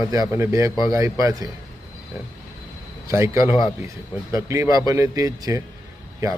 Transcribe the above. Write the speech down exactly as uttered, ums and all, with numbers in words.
આપણને બે પગ આપ્યા છે, સાયકલો આપી છે, પણ તકલીફ આપણને તે જ છે. કે.